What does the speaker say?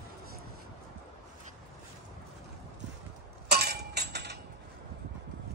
(no speech)